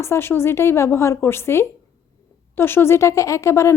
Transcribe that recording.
কাঁচা সুজিটাই ব্যবহার করছি। তো সুজিটাকে একেবারে